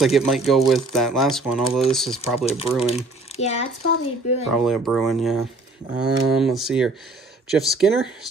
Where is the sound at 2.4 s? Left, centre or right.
Centre.